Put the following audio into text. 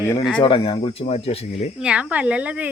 എണീച്ചോടാ, ഞാൻ കുളിച്ച് മാറ്റി. പക്ഷെങ്കിൽ ഞാൻ പല്ലല്ല.